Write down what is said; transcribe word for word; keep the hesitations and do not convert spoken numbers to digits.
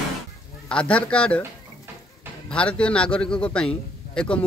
ଆଧାର card ଭାରତୀୟ ନାଗରିକଙ୍କ ପାଇଁ ଏକ।